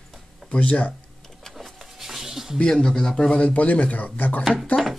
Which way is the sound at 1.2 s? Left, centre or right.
Centre.